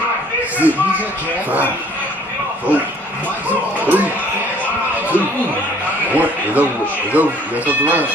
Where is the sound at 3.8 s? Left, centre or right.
Right.